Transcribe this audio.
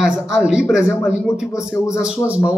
Mas a Libras é uma língua que você usa as suas mãos.